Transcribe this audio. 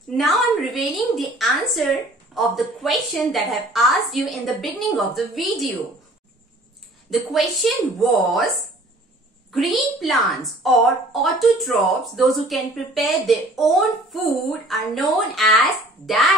Now I'm revealing the answer of the question that I have asked you in the beginning of the video. The question was, green plants or autotrophs, those who can prepare their own food, are known as dash.